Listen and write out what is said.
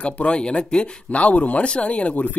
அப்புறம் எனக்கு நான் ஒரு மனுஷனானு எனக்கு ஒரு